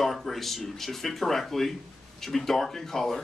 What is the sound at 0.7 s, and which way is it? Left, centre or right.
Speech, centre.